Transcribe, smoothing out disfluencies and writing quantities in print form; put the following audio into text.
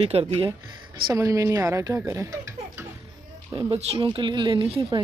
कर दिया है, समझ में नहीं आ रहा क्या करें। बच्चियों के लिए लेनी थी।